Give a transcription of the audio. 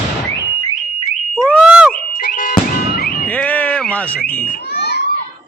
હે મા સતી.